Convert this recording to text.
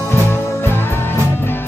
Alright.